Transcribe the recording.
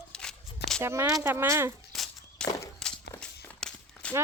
จับมา จับมา